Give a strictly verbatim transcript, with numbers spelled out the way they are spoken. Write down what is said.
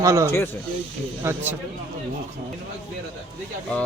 ভালো হবে। ঠিক আছে। আচ্ছা।